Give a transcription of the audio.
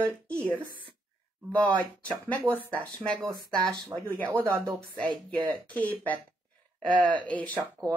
Írsz, vagy csak megosztás, megosztás, vagy ugye oda dobsz egy képet, és akkor.